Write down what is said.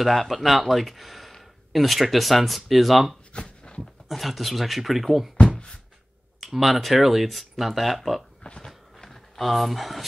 That, but not like in the strictest sense, is I thought this was actually pretty cool. Monetarily, it's not that, but.